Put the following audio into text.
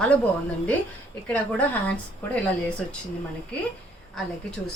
బాగుందండి. ఇక్కడ కూడా హ్యాండ్స్ కూడా ఇలా లేస్ వచ్చింది మనకి. అలాగే.